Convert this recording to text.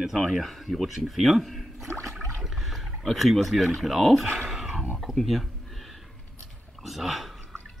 Jetzt haben wir hier die rutschigen Finger. Da kriegen wir es wieder nicht mit auf. Mal gucken hier. So.